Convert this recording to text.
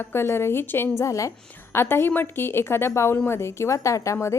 कलरही चेंज झालाय. आता ही मटकी एखाद्या बाउलमध्ये किंवा ताटामध्ये.